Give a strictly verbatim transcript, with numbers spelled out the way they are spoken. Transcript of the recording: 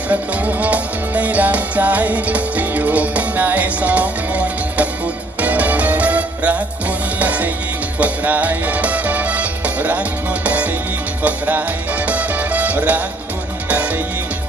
ประตูห้องได้ดังใจ จะอยู่ข้างในสองคนกับคุณ รักคุณและเสียยิ่งกว่าใคร รักคุณเสียยิ่งกว่าใคร รักคุณและเสียยิ่ง